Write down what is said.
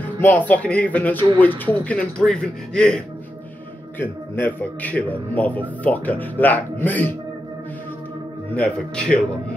Motherfucking heathen that's always talking and breathing, yeah. Can never kill a motherfucker like me. Never kill a